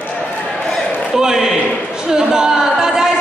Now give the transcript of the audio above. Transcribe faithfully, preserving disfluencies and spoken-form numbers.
对，是的，大家。